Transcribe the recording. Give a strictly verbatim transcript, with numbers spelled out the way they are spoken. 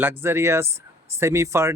Luxurious semi.